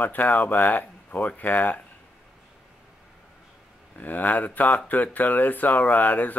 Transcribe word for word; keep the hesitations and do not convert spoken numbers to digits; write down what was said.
My towel back. Poor cat. Yeah, I had to talk to it till it's all right. It's